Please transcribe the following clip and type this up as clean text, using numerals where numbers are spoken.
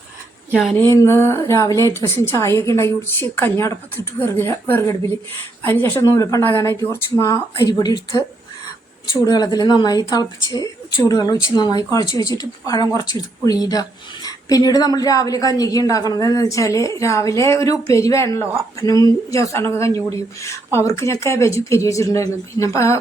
ഞാൻ ഇന്ന് രാവിലെ ഏറ്റവും ചായയൊക്കെ ഉണ്ടാക്കി കുടിച്ച് കഞ്ഞി അടപ്പത്തിട്ട് വിറകടുപ്പിൽ. അതിന് ശേഷം നൂലപ്പം ഉണ്ടാക്കാനായിട്ട് കുറച്ച് അരിപ്പൊടി എടുത്ത് ചൂടുവെള്ളത്തിൽ നന്നായി തിളപ്പിച്ച് ചൂടുവെള്ളം ഒഴിച്ച് നന്നായി കുഴച്ച് വെച്ചിട്ട് പഴം കുറച്ചെടുത്ത് പുഴുങ്ങിയിട്ടാണ്. പിന്നീട് നമ്മൾ രാവിലെ കഞ്ഞിക്ക് ഉണ്ടാക്കണത് എന്ന് വെച്ചാൽ രാവിലെ ഒരു ഉപ്പേരി വേണമല്ലോ. അപ്പനും ജോസാനൊക്കെ കഞ്ഞി കുടിക്കും. അപ്പോൾ അവർക്ക് ഞാൻ കാബേജ് ഉപ്പേരി വെച്ചിട്ടുണ്ടായിരുന്നു. പിന്നെ.